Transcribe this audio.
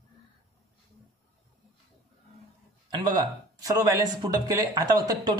आणि बघा, सर्व balance put up केले. आता फक्त टोटल.